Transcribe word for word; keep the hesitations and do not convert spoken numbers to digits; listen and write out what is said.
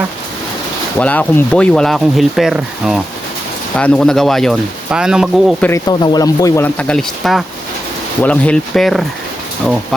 Wala akong boy, wala akong helper. Oh. Paano ko nagawa yon? Paano mag-ooperate ito na walang boy, walang tagalista, walang helper? Oh,